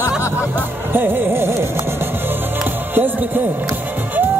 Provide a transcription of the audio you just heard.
Hey, hey, hey, hey. Dance with him.